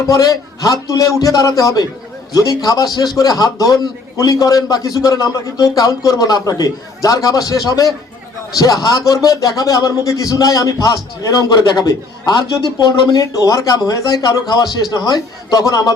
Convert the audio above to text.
পরে হাত তুলে উঠে দাঁড়াতে হবে। যদি খাবার শেষ করে হাত ধোন, কুলি করেন বা কিছু করেন, আমরা কিন্তু কাউন্ট করব না আপনাকে। যার খাবার শেষ হবে সে হা করবে, দেখাবে আমার মুখে কিছু নাই, আমি ফার্স্ট, এরকম করে দেখাবে। আর যদি 15 মিনিট ওভারকাম হয়ে যায়, কারো খাওয়া শেষ না হয়, তখন আমাদের।